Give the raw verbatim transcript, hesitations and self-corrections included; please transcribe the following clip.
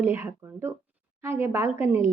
ಹಾಕ್ಕೊಂಡು ಹಾಗೆ ಬಾಲ್ಕನಿಯಲ್ಲಿ.